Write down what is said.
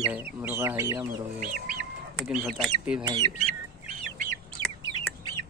है, मुर्गा है या मुर्गी है, लेकिन बहुत एक्टिव है ये।